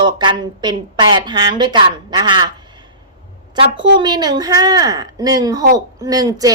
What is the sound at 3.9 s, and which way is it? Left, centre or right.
A woman's voice, centre.